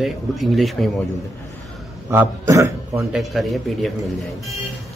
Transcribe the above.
है, इंग्लिश में ही मौजूद है। आप कांटेक्ट करिए, PDF मिल जाएगी।